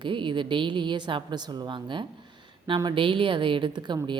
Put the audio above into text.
இதை டெய்லியே சாப்பிட சொல்லுவாங்க. நம்ம டெய்லி அதை எடுத்துக்க முடியாது.